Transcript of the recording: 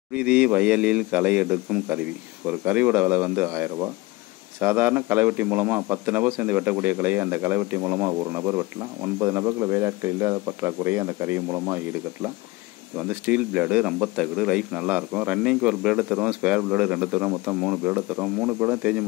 புழுதி வயலில் களை எடுக்கும் கருவி. ஒரு கருவியோட விலை வந்து 1000 ரூபா. சாதாரண களைவெட்டி மூலமாக 10 நபர் சேர்ந்து வெட்டக்கூடிய களையை அந்த களைவெட்டி மூலமாக ஒரு நபர் வெட்டலாம். 9 நபர்கள் வேலையாட்கள் இல்லாத பற்றாக்குறையை அந்த கருவி மூலமாக ஈடுகட்டலாம். இது வந்து ஸ்டீல் பிளேடு, ரொம்ப தகுடு, லைஃப் நல்லாயிருக்கும். ரன்னிங்க்கு ஒரு பிளேடு தருவோம், ஸ்பேர் பிளேடு 2 தருவோம், மொத்தம் 3 பிளேடு தருவோம். 3 பிளேடும் தேஞ்சு.